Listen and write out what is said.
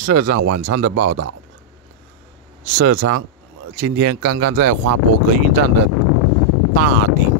社长晚餐的报道。社长今天刚刚在花博客运站的大顶。